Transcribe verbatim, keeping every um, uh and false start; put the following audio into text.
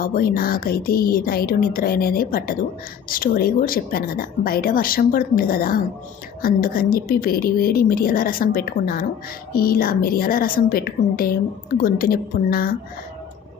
బాబోయ్, నాకైతే ఈ నైట్ నిద్ర అనేది పట్టదు. స్టోరీ కూడా చెప్పాను కదా, బయట వర్షం పడుతుంది కదా, అందుకని చెప్పి వేడి వేడి మిరియాల రసం పెట్టుకున్నాను. ఇలా మిరియాల రసం పెట్టుకుంటే గొంతు నొప్పి ఉన్నా.